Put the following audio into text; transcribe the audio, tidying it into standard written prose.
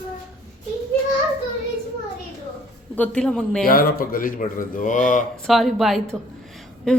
ಗೊತ್ತಿಲ್ಲ ಮಗ್ನೆ. ಯಾರಪ್ಪ ಗಲೀಜ್ ಮಾಡಿರೋದು? ಸಾರಿ ಬಾ, ಆಯಿತು.